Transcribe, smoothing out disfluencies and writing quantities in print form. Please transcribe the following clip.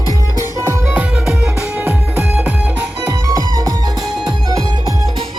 (no speech)